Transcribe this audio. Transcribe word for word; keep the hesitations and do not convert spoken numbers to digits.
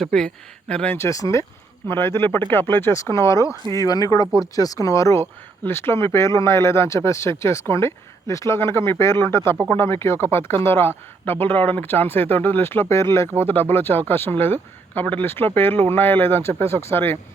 చెప్పి నిర్ణయం చేసింది. మరి రైతులు ఇప్పటికే అప్లై చేసుకున్న వారు, ఇవన్నీ కూడా పూర్తి చేసుకున్న వారు లిస్ట్లో మీ పేర్లు ఉన్నాయా లేదా అని చెప్పేసి చెక్ చేసుకోండి. లిస్ట్లో కనుక మీ పేర్లు ఉంటే తప్పకుండా మీకు ఈ యొక్క పథకం ద్వారా డబ్బులు రావడానికి ఛాన్స్ అయితే ఉంటుంది. లిస్ట్లో పేర్లు లేకపోతే డబ్బులు వచ్చే అవకాశం లేదు. కాబట్టి లిస్ట్లో పేర్లు ఉన్నాయా లేదా అని చెప్పేసి ఒకసారి.